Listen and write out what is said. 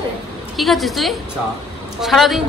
কি খাচ্ছিস তুই? চা। সারাদিন।